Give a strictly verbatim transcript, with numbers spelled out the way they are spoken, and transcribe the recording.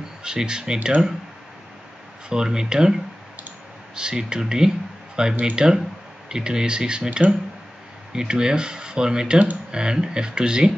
six meter, four meter, C to D five meter, D to A six meter, E to F four meter and F to G.